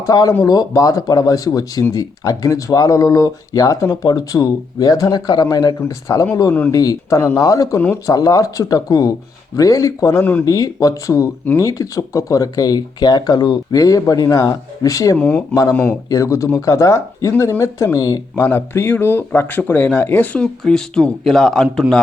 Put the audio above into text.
పాతాళములో బాధపడవలసి వచ్చింది. అగ్ని జ్వాలలలో యాతన పడుచు వేదనకరమైనటువంటి స్థలములో నుండి తన నాలుకను చల్లార్చుటకు వ్రేలి కొన నుండి వచ్చు నీటి చుక్క కొరకై కేకలు వేయబడిన విషయము మనము ఎరుగుదుము కదా. ఇందు నిమిత్తమే మన ప్రియుడు రక్షకుడైన యేసుక్రీస్తు ఇలా అంటున్నారు.